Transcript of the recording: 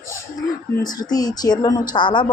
శృతి, ఈ చీరలో నువ్వు చాలా.